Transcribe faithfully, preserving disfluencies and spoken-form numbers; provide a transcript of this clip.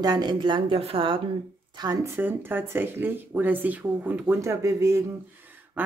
Dann entlang der Farben tanzen tatsächlich oder sich hoch und runter bewegen.